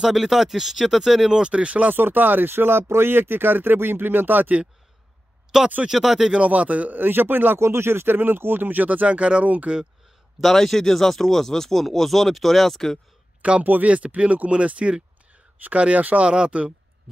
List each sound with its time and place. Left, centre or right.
0.0 s speech: centre
1.3 s speech: right
2.0 s speech: right
2.5 s speech: right
5.5 s speech: centre
6.3 s speech: right
7.0 s speech: right
10.4 s speech: centre
13.4 s speech: right
16.3 s speech: right